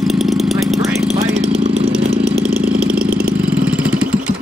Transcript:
Like, great, bye.